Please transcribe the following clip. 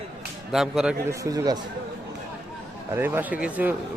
দাম করার কিন্তু সুযোগ আছে। আর এই পাশে কিছু।